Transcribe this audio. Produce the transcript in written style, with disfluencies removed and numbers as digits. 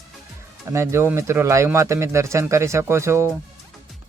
અને જો મિત્રો, લાઈવમાં તમે દર્શન કરી શકો છો.